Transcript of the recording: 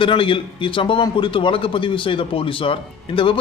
இந்த நிலையில் இச்சம்பவம் குறித்து வழக்கு பதிவு செய்த போலீசார் இந்த